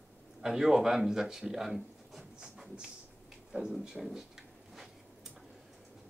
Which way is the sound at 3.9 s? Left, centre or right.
Centre.